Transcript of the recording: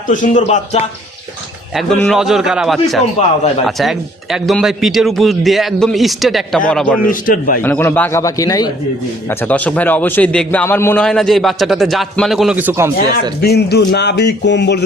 এত সুন্দর বাচ্চা, একদম নজর কাড়া বাচ্চা। খুবই কম পাওয়া যায় ভাই। আচ্ছা, একদম ভাই পিঠের উপর দিয়ে একদম স্ট্রেট একটা বরাবর, একদম straight ভাই। মানে কোনো বাঁকা বাকি নাই। জি। আচ্ছা, দর্শক ভাইরা অবশ্যই দেখবে। আমার মনে হয় না যে এই বাচ্চাটাতে জাত মানে কোনো কিছু কমতি আছে। এক বিন্দু নাভি কম্বল।